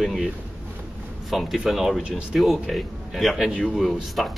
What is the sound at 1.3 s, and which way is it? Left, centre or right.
Speech, centre.